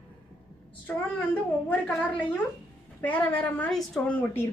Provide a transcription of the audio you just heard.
Stone வந்து ஒவ்வொரு கலர்லேயும் வேறு வேறு மாதிரி ஸ்டோன்.